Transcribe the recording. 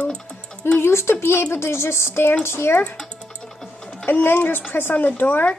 You used to be able to just stand here and then just press on the door.